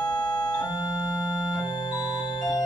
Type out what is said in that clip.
(no speech)